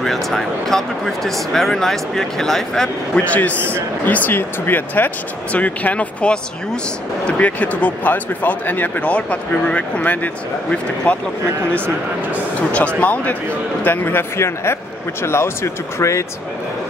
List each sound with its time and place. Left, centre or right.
0.0 s speech: centre
3.2 s speech: left
4.0 s speech: left
12.7 s speech: left
13.8 s speech: left